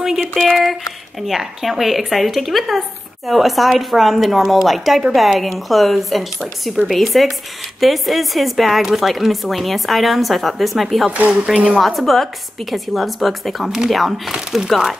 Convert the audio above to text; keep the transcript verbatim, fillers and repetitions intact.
When we get there. And yeah, can't wait, excited to take you with us. So aside from the normal like diaper bag and clothes and just like super basics, this is his bag with like miscellaneous items. So I thought this might be helpful. We're bringing lots of books because he loves books. They calm him down. We've got